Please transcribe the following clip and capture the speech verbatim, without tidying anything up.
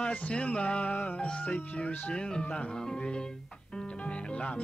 ဆင်းပါစိတ်ဖြူရှင်တံပေတမင်လာ။